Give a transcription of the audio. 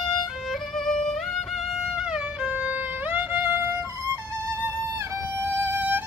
(no speech)